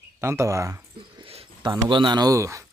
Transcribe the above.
తంతవా? తనుగొన్నాను.